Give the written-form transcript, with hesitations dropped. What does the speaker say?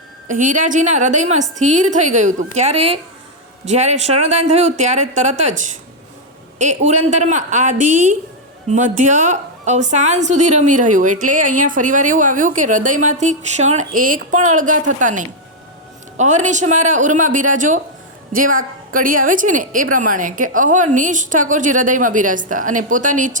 હીરાજીના હૃદયમાં સ્થિર થઈ ગયું હતું. ક્યારે? જ્યારે શરણદાન થયું ત્યારે તરત જ એ ઉરંતરમાં આદિ, મધ્ય, અવસાન સુધી રમી રહ્યું. એટલે અહીંયા ફરીવાર એવું આવ્યું કે હૃદયમાંથી ક્ષણ એક પણ અળગા થતા નહીં. અહોર્નિશ મારા ઉરમાં બિરાજો, જે કડી આવે છે ને એ પ્રમાણે કે અહોર્નિશ ઠાકોરજી હૃદયમાં બિરાજતા અને પોતાની ઈચ્છા.